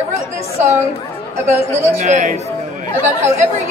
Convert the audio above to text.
I wrote this song about Little Trim, about how every